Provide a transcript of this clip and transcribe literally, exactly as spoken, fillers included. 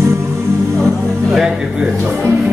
Thank you.